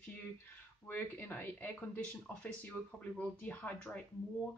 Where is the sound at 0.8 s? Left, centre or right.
Left.